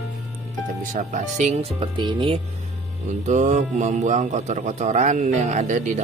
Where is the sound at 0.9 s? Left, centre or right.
Right.